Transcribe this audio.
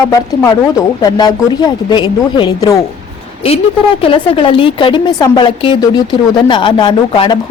ಭರ್ತಿ ಮಾಡುವುದು ನನ್ನ ಗುರಿಯಾಗಿದೆ ಎಂದು ಹೇಳಿದರು. ಇನ್ನಿತರ ಕೆಲಸಗಳಲ್ಲಿ ಕಡಿಮೆ ಸಂಬಳಕ್ಕೆ ದುಡಿಯುತ್ತಿರುವುದನ್ನು ನಾನು ಕಾಣಬಹುದು.